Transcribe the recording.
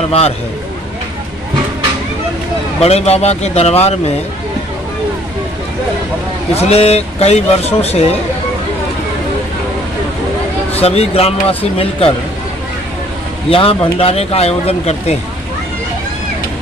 दरबार है। बड़े बाबा के दरबार में पिछले कई वर्षों से सभी ग्रामवासी मिलकर यहाँ भंडारे का आयोजन करते हैं।